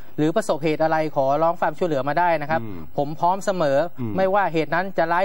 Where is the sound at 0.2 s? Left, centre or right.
Centre.